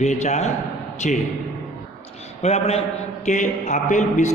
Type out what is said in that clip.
વેચાય છે. હવે આપણે કે આપેલ.